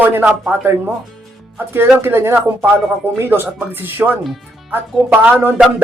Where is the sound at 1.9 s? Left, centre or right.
Right.